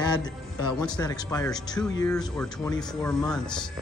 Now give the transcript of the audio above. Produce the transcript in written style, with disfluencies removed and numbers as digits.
Once that expires, 2 years or 24 months.